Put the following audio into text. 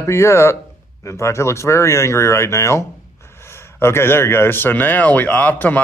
Yet. In fact, it looks very angry right now. Okay, there it goes. So now we optimize.